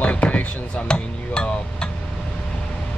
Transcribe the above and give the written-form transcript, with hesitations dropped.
Locations, I mean, you.